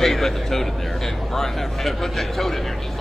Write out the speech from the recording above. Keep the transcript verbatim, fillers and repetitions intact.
Put the toad in there. And Brian put that toad in there. And he's